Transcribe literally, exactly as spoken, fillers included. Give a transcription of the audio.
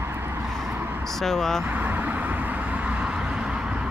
So, uh,